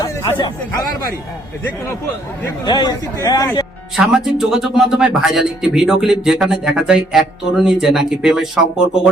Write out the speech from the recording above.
খালার বাড়ি যে কোনো সামাজিক যোগাযোগ মাধ্যমে ভাইরাল একটি ভিডিও ক্লিপ, যেখানে দেখা যায় এক তরুণী যে নাকি প্রেমের সম্পর্ক।